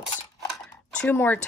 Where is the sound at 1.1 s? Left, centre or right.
Left.